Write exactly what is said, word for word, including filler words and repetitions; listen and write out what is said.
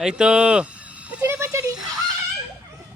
এই তো।